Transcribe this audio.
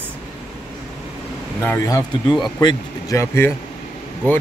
Now you have to do a quick job here. Go.